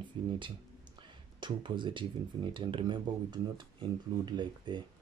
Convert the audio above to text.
Infinity to positive infinity. And remember, we do not include like the